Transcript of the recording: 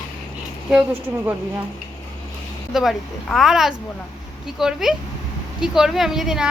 কেউ দুষ্টুমি করবি না তো বাড়িতে আর আসবো না। কি করবি, কি করবি আমি যদি না?